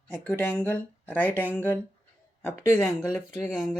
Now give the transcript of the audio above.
Acute angle, right angle, obtuse angle, left angle.